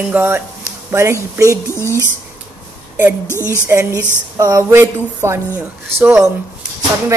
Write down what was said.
Vanguard, but then he played these and these, and it's way too funny. So starting.